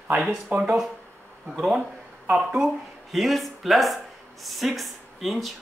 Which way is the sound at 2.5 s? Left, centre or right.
Centre.